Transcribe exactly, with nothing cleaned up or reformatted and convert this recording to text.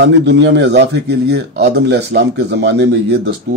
दुनिया में इजाफे के लिए आदम अलैहिस्सलाम के ज़माने में ये दस्तूर।